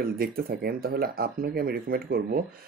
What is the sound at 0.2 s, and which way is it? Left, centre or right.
Speech, right.